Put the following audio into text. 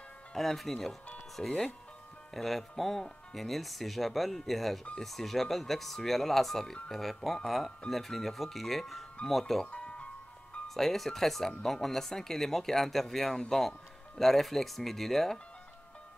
À l'influx nerveux. Ça y est, elle répond يعني الاستجابة للإهاجة، الاستجابة لذاك السيالة العصبي. Elle répond à l'influx nerveux qui est moteur. Ça y est, c'est très simple. Donc on a cinq éléments qui interviennent dans la réflexe médullaire.